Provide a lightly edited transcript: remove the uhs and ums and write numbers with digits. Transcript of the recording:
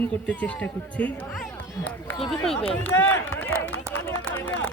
করতে চেষ্টা করছি। কি কইবে?